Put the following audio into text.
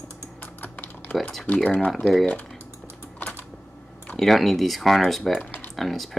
But we are not there yet. You don't need these corners, but I'm just putting